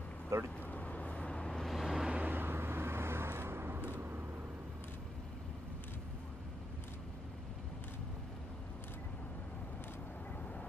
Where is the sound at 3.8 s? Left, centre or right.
Right.